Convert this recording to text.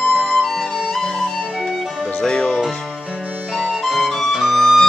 Bazzill.